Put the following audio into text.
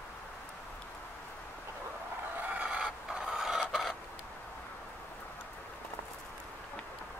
(no speech)